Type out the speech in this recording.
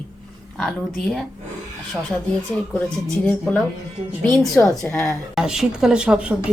আলু দিয়ে শসা দিয়েছে, করেছে চিড়ের পোলাও, বিনসও আছে। হ্যাঁ, আর শীতকালে সব সবজি।